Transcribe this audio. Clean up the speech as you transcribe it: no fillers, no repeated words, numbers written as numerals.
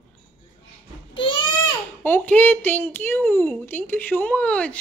Okay, thank you. Thank you so much.